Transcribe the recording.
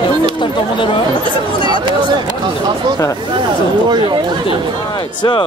Alright, so.